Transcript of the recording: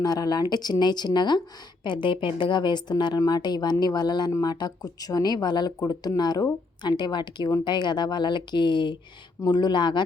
అలా అంటే చిన్నవి చిన్నగా, పెద్దవి పెద్దగా వేస్తున్నారనమాట. ఇవన్నీ వలలు అనమాట. కూర్చొని వలలు కుడుతున్నారు. అంటే వాటికి ఉంటాయి కదా వలలకి ముళ్ళు లాగా.